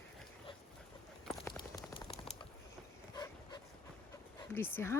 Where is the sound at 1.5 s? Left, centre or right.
Centre.